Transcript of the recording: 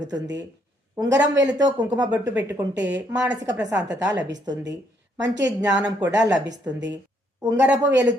ఉంగరం వేలుతో కుంకుమ బొట్టు పెట్టుకుంటే మానసిక ప్రశాంతత లభిస్తుంది. మంచి జ్ఞానం కూడా లభిస్తుంది. ఉంగరపు వేలు.